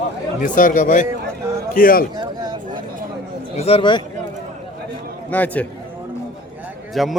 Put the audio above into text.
நிசார் கா பாய் கி ஹால்? நிசார் பாய், என்னாச்சு? ஜம்மு.